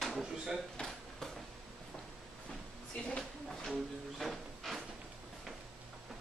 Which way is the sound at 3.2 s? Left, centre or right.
Centre.